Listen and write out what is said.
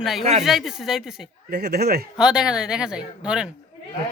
নাই, ওই যাইতেছে যাইতেছে। দেখা যায়। হ্যাঁ, দেখা যায়, দেখা যায়, ধরেন।